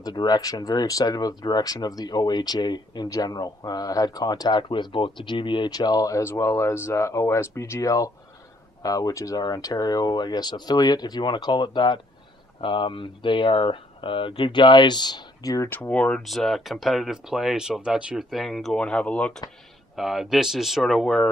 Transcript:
The direction, very excited about the direction of the OHA in general. I had contact with both the GBHL as well as OSBGL, which is our Ontario, I guess, affiliate, if you want to call it that. They are good guys geared towards competitive play, so if that's your thing, go and have a look. This is sort of where